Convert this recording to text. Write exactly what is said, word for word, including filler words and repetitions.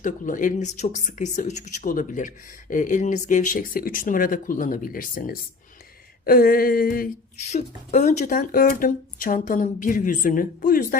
Da kullan. Eliniz çok sıkıysa üç buçuk olabilir. E, eliniz gevşekse üç numarada kullanabilirsiniz. Ee, şu önceden ördüm çantanın bir yüzünü. Bu yüzden.